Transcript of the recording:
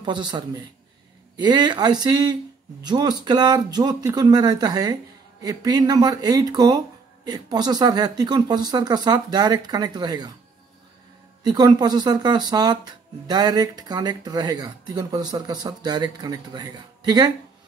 Processor में। ये IC जो स्केलर जो त्रिकोण में रहता है, ये पिन नंबर 8 को एक प्रोसेसर है, त्रिकोण प्रोसेसर का साथ डायरेक्ट कनेक्ट रहेगा, त्रिकोण प्रोसेसर का साथ डायरेक्ट कनेक्ट रहेगा, त्रिकोण प्रोसेसर का साथ डायरेक्ट कनेक्ट रहेगा, ठीक है।